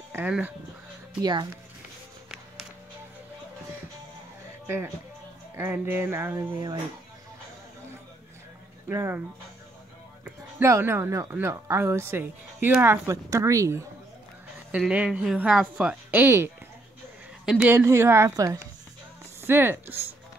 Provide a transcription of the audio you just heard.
And yeah. And then I would be like, no. I would say he'll have a 3, and then he'll have a 8, and then he'll have a 6.